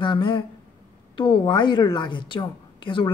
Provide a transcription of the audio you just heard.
다음에 또 y를 lock했죠. 계속.